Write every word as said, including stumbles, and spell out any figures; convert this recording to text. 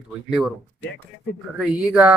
ಇಲ್ಲಿವರೆಗೂ. ಆದ್ರೆ ಈಗ.